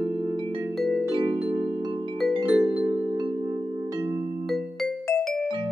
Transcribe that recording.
(no speech)